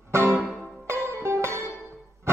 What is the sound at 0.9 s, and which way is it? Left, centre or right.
Music, right.